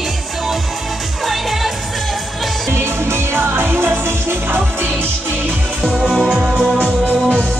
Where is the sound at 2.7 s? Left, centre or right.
Right.